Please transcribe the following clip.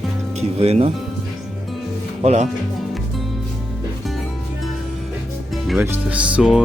Такі вина. Hola. Бачите,